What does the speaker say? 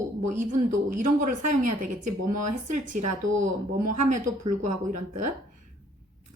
뭐 even though 이런 거를 사용해야 되겠지. 뭐뭐 했을지라도, 뭐뭐 함에도 불구하고 이런 뜻.